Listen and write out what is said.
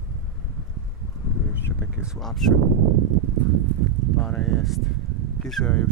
Tu jeszcze takie słabsze. Parę jest. Pierzeją.